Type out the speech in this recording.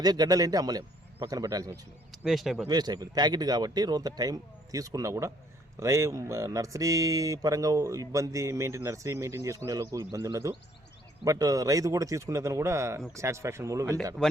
అదే గడ్డలు ఏంటి అమ్మలేం, పక్కన పెట్టాల్సి వచ్చింది, వేస్ట్ అయిపోతుంది. వేస్ట్ అయిపోయింది. ప్యాకెట్ కాబట్టి రోజంత టైం తీసుకున్నా కూడా నర్సరీ పరంగా ఇబ్బంది, నర్సరీ మెయింటైన్ చేసుకునే వాళ్ళకు ఇబ్బంది ఉండదు. బట్ రైతు కూడా తీసుకునే అతను కూడా సాటిస్ఫాక్షన్ మూలో వెళ్తాడు.